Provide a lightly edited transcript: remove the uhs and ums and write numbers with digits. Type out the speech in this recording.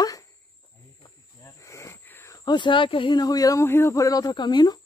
O sea que si nos hubiéramos ido por el otro camino.